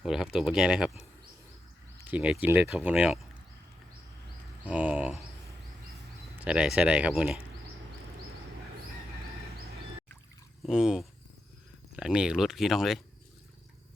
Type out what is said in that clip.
โอ้ครับตัวบักแง่เลยครับ กินไงกินเลยครับคุณพี่น้อง อ๋อ ใส่ได้ใส่ได้ครับมื้อนี้ โอ้ หลังนี้รถพี่น้องเลย